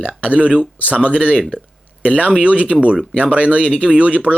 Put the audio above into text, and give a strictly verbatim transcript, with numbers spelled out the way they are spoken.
അതിലൊരു സമഗ്രതയുണ്ട്. എല്ലാം വിയോജിക്കുമ്പോഴും ഞാൻ പറയുന്നത്, എനിക്ക് വിയോജിപ്പുള്ള.